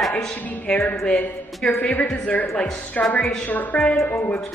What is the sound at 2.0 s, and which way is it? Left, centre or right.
A woman's voice, centre.